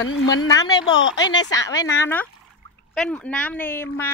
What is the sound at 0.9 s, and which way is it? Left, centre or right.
Speech, left.